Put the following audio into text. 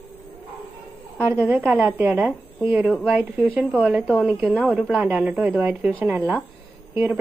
അടുത്തത് കലാത്തിയുടെ ഈ ഒരു വൈറ്റ് ഫ്യൂഷൻ പോലെ തോന്നിക്കുന്ന ഒരു പ്ലാന്റ് ആണ് കേട്ടോ. ഇത് വൈറ്റ് ഫ്യൂഷൻ അല്ല. ഈ ഒരു